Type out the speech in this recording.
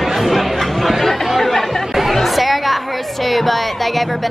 Sarah got hers too, but they gave her